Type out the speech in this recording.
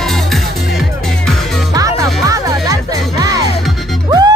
Mother, mother, that's it.